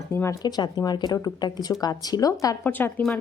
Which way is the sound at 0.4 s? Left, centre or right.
Left.